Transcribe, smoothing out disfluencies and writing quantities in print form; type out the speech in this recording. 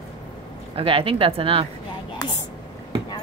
Okay, I think that's enough. Yeah, I guess. Now.